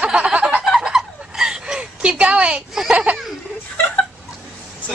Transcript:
Keep going.